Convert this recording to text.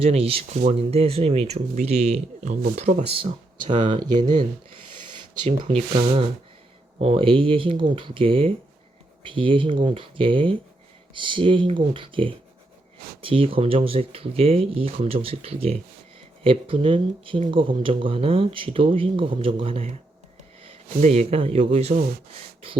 문제는 29번인데 선생님이 좀 미리 한번 풀어봤어. 자, 얘는 지금 보니까 A의 흰 공 2개, B의 흰 공 2개, C의 흰 공 2개, D 검정색 2개, E 검정색 2개, F는 흰 거 검정 거 하나, G도 흰 거 검정 거 하나야. 근데 얘가 여기서 두